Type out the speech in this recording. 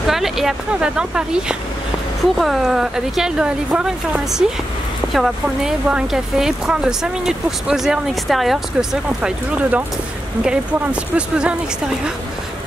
Et après on va dans Paris pour avec elle doit aller voir une pharmacie. Puis on va promener, boire un café, prendre 5 minutes pour se poser en extérieur, parce que c'est vrai qu'on travaille toujours dedans. Donc elle va pouvoir un petit peu se poser en extérieur.